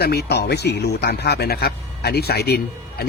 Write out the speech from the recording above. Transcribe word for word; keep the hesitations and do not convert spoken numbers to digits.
จะมีต่อไว้สี่รูตามภาพเลยนะครับ อันนี้สายดิน อัน